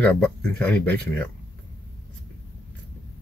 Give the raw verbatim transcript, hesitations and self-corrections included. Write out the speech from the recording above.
I bit into any bacon yet.